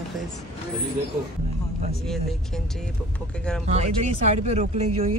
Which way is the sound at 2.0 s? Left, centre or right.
Centre.